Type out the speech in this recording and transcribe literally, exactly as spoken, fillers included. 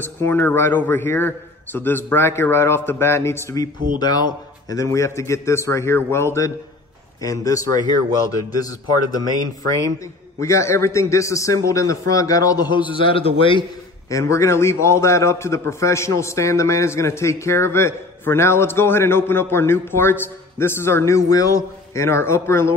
This corner right over here. So this bracket right off the bat needs to be pulled out, and then we have to get this right here welded and this right here welded. This is part of the main frame. We got everything disassembled in the front, got all the hoses out of the way, and we're gonna leave all that up to the professional. Stan the Man is gonna take care of it. For now, let's go ahead and open up our new parts. This is our new wheel and our upper and lower.